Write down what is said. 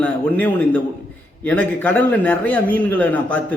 ஒன்றே ஒன்று, இந்த எனக்கு கடலில் நிறையா மீன்களை நான் பார்த்து.